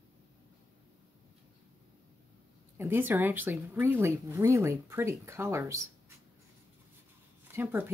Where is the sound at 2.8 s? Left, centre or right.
Centre.